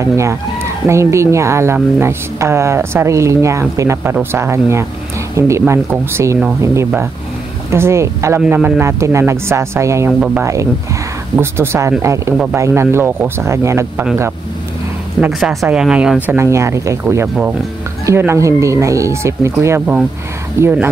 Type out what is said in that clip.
Kanya na hindi niya alam na sarili niya ang pinaparusahan niya, hindi man kung sino, hindi ba? Kasi alam naman natin na nagsasaya yung babaeng yung babaeng nanloko sa kanya, nagpanggap. Nagsasaya ngayon sa nangyari kay Kuya Bong. Yun ang hindi naiisip ni Kuya Bong. Yun ang